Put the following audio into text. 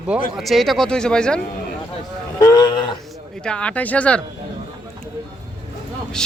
আচ্ছা, এটা কত হয়েছে ভাইজান? এটা 28,000।